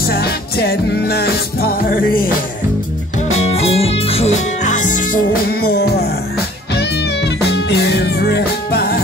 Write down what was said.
A dead man's party. Who could ask for more? Everybody.